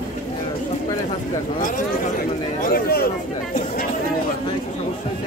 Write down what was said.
সব কয়টাই first class, মানে first class. মাথায় একটু সমস্যা হয়েছে।